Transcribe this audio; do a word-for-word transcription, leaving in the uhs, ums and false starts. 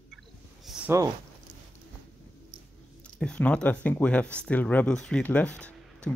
So, if not, I think we have still Rebel Fleet left to